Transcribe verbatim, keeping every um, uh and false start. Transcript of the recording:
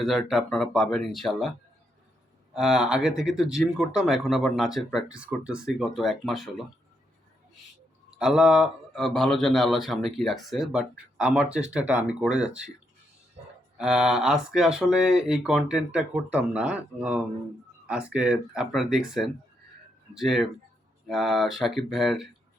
রেজাল্টটা আপনারা পাবেন ইনশাল্লাহ। আগে থেকে তো জিম করতাম, এখন আবার নাচের প্র্যাকটিস করতেছি গত এক মাস হলো। আল্লাহ ভালো জানে আল্লাহ সামনে কি রাখছে, বাট আমার চেষ্টাটা আমি করে যাচ্ছি। আজকে আসলে এই কন্টেন্টটা করতাম না। আজকে আপনারা দেখছেন যে সাকিব ভাইয়ের।